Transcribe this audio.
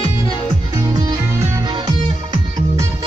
(no speech)